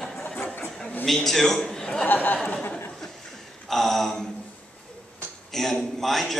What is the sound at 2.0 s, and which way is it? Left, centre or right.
Speech, left.